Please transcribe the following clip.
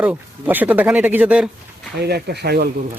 পাশেরটা দেখান, এটা কি জাতের? এটা একটা সাইওয়াল গরু ভাই।